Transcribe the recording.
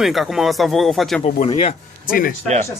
Că acum asta o facem pe bune. Ia, ține. Ia.